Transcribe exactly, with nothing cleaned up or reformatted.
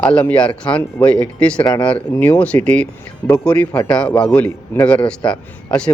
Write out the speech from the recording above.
आलमयार खान, वय एकतीस, राहणार न्यू सिटी, बकोरी फाटा, वाघोली नगर रस्ता असे.